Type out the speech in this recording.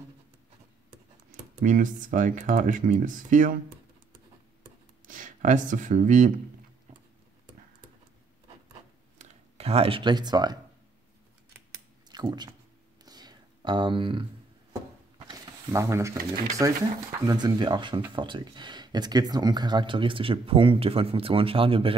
Minus 2k ist minus 4. Heißt so viel wie k ist gleich 2. Gut. Machen wir noch schnell die Rückseite und dann sind wir auch schon fertig. Jetzt geht es noch um charakteristische Punkte von Funktionen. Schauen wir.